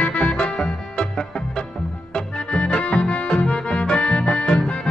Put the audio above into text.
(no speech)